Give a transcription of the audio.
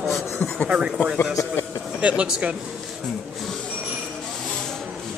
I recorded this, but it looks good.